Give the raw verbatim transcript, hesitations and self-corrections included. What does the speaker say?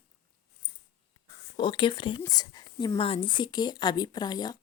Okay friends, ನಿಮ್ಮ ಅನಿಸಿಕೆ, ಅಭಿಪ್ರಾಯ.